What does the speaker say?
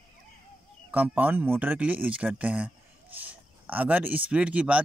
Compound motor के लिए use करते हैं। अगर स्पीड की बात।